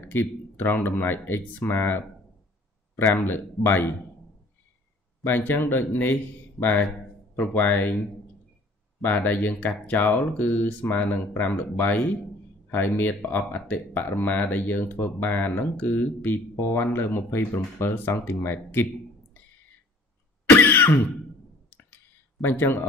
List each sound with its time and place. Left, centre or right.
0.0 s speech: left
3.2 s speech: left
5.2 s speech: left
9.0 s speech: left
20.4 s throat clearing: left
21.6 s clicking: left